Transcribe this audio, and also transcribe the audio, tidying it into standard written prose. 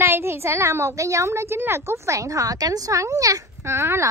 Đây thì sẽ là một cái giống đó chính là cúc vạn thọ cánh xoắn nha. Đó,